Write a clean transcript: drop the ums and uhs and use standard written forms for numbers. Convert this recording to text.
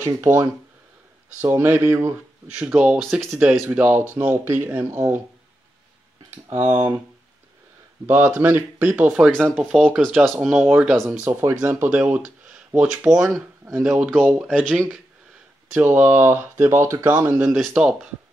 Porn. So maybe you should go 60 days without no PMO. But many people, for example, focus just on no orgasm. So for example, they would watch porn and they would go edging till they're about to come, and then they stop.